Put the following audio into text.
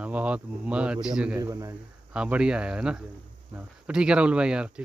बहुत अच्छी जगह है। हाँ बढ़िया है ना। हाँ, तो ठीक है राहुल भाई यार।